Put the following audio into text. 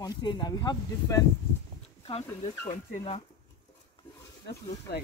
Container. We have different, it comes in this container. This looks like.